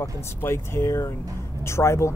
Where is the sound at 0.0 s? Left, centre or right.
Left.